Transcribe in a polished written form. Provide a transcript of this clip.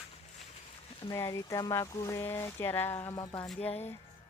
અમે આ તમાકુ હે, ચેરા આમાં બાંધ્યા હે.